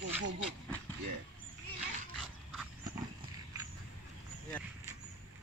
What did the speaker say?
Go, go, go. Yeah.